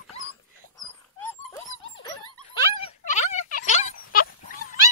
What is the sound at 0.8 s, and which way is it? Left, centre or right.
Dog, centre.